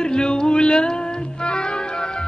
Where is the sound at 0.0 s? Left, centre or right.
Left.